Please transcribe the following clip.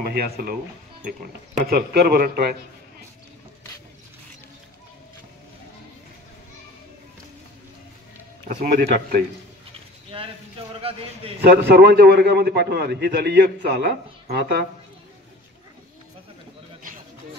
हे असं लावू, एक मिनिट. हा, चल कर बरं ट्राय. असं मध्ये टाकता येईल. सर सर्वांच्या वर्गामध्ये पाठवणार. ही झाली एक चाल. हा. आता.